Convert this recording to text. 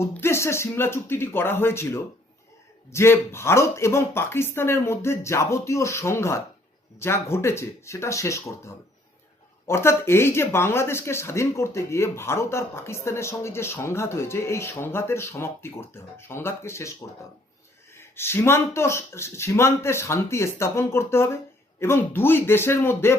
উদ্দেশ্যে সিমলা চুক্তিটি করা হয়েছিল যে ভারত এবং পাকিস্তানের মধ্যে যাবতীয় সংঘাত যা ঘটেছে সেটা শেষ করতে হবে। অর্থাৎ এই যে বাংলাদেশকে স্বাধীন করতে গিয়ে ভারত আর পাকিস্তানের সঙ্গে যে সংঘাত হয়েছে, এই সংঘাতের সমাপ্তি করতে হবে, সংঘাতকে শেষ করতে হবে, সীমান্তে শান্তি স্থাপন করতে হবে এবং দুই দেশের মধ্যে।